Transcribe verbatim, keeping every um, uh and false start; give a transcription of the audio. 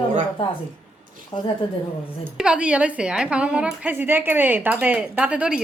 কথা আছে কথা এত দেরি করছে। বাজি গেলাইছে, আমি ফানা মরক খাইছি দে রে, দাঁতে দাঁতে ধরি।